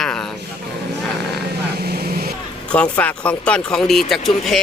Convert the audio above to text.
ของฝากของต้อนของดีจากชุมแพ